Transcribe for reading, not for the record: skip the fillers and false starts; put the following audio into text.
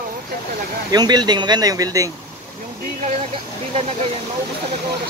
Hotel talaga. Yung building, maganda yung building. Yung bila na ganyan, maubos talaga oras.